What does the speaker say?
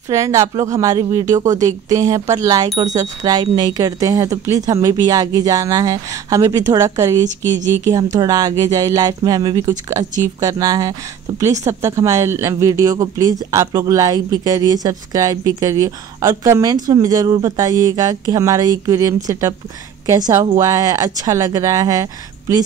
Friend, आप लोग हमारी वीडियो को देखते हैं पर लाइक और सब्सक्राइब नहीं करते हैं, तो प्लीज़ हमें भी आगे जाना है, हमें भी थोड़ा करेज कीजिए कि हम थोड़ा आगे जाए लाइफ में, हमें भी कुछ अचीव करना है। तो प्लीज़ तब तक हमारे वीडियो को प्लीज़ आप लोग लाइक भी करिए, सब्सक्राइब भी करिए और कमेंट्स में हमें ज़रूर बताइएगा कि हमारा एक्वेरियम सेटअप कैसा हुआ है, अच्छा लग रहा है। प्लीज़।